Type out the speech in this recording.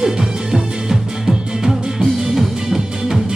(no speech)